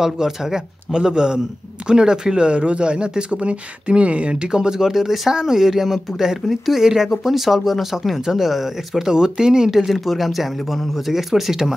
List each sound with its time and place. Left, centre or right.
0.0 s speech: centre
9.8 s speech: centre